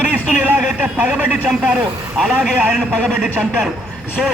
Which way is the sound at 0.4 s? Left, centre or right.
Right.